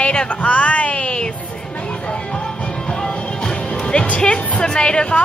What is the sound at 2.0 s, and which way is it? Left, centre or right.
Music, left.